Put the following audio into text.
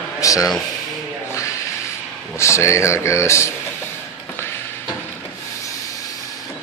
So we'll see how it goes.